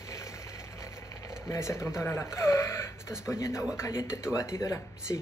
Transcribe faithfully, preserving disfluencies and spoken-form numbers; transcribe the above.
Me vais a preguntar ahora, ¿estás poniendo agua caliente en tu batidora? Sí.